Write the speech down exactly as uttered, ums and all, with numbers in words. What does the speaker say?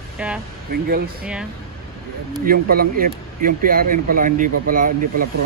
Yeah. Pringles. Yeah. Yung palang F, yung P R N pala, hindi pa pala, hindi pala.